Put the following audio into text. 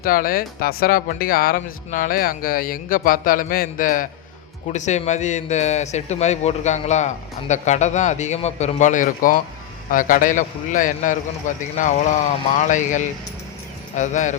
தசரா பண்டிகை ஆரம்பிச்சிட்டனாலே அங்கே எங்கே பார்த்தாலுமே இந்த குடிசை மாதிரி இந்த செட்டு மாதிரி போட்டிருக்காங்களா, அந்த கடை தான் அதிகமாக பெரும்பாலும் இருக்கும். அந்த கடையில் ஃபுல்லாக என்ன இருக்குன்னு பார்த்தீங்கன்னா அவ்வளோ மாலைகள் அதுதான் இருக்கும்.